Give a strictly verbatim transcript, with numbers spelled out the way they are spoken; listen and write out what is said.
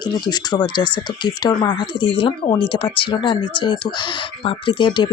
কিন্তু দুষ্টুর বার্থডে আসছে। তো গিফটটা ওর মার হাতে দিয়ে দিলাম, ও নিতে পারছিল না। আর নিচে যেহেতু পাপড়িতে।